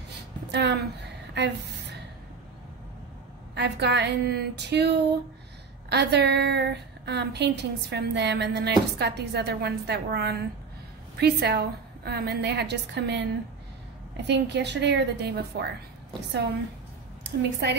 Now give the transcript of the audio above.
I've gotten two other paintings from them, and then I just got these other ones that were on pre-sale, and they had just come in, I think yesterday or the day before. So I'm excited.